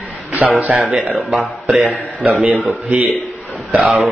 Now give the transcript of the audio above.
សង្ឃសាវករបស់ព្រះដ៏មានពុទ្ធិព្រះអង្គ។